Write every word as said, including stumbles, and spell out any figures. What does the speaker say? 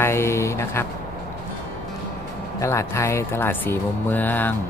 นะครับ ตลาดไทยตลาดสี่มุมเมือง